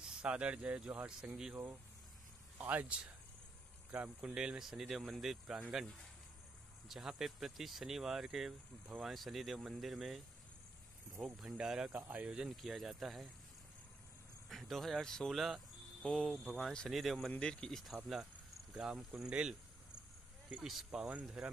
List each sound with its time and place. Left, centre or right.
0.1 s speech: centre
1.5 s speech: right; by 5.6 s centre
6.9 s speech: centre
11.9 s speech: right
12.4 s speech: centre
14.5 s speech: centre
20.6 s speech: centre
21.1 s speech: centre